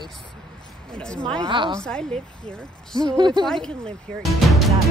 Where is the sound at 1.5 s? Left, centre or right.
Right.